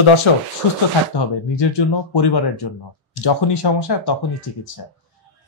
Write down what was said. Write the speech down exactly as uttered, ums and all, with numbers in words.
দর্শক, সুস্থ থাকতে হবে নিজের জন্য, পরিবারের জন্য। যখনই সমস্যা তখনই চিকিৎসা।